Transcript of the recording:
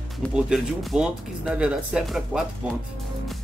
Um ponteiro de um ponto que na verdade serve para 4 pontos.